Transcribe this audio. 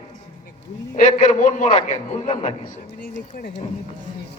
একের মন মরা কেন বুঝলাম না কিছু।